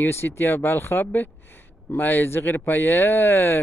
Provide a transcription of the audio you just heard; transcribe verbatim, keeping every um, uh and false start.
New City of Balkhab. My Zghir Paye.